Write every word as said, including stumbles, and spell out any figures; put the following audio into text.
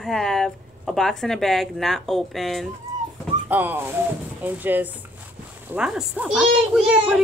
Have a box in a bag, not open, um, and just a lot of stuff. I think we did pretty.